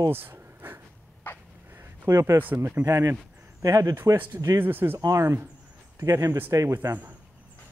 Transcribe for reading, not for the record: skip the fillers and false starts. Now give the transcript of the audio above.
Cleopas and the companion, they had to twist Jesus' arm to get him to stay with them.